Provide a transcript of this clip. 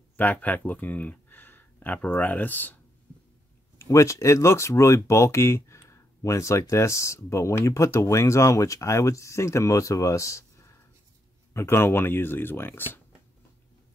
backpack looking apparatus, which it looks really bulky when it's like this, but when you put the wings on, which I would think that most of us are going to want to use these wings.